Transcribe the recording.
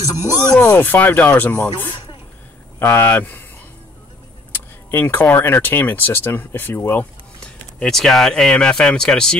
Whoa, $5 a month. In-car entertainment system, if you will. It's got AM, FM, it's got a CD.